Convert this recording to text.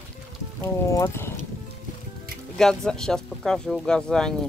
Вот. Сейчас покажу газани.